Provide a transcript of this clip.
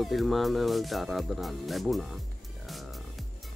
නිර්මාණ වලට ආරාධනා ලැබුණා.